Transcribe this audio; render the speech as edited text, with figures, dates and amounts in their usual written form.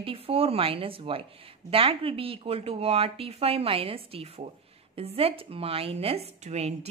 24 minus Y. That will be equal to what? T5 minus T4. Z minus 20.